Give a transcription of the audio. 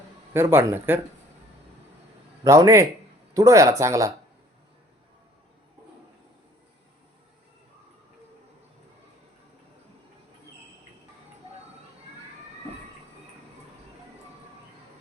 कर भांडणं कर. ब्रावणे तुडो याला चांगला.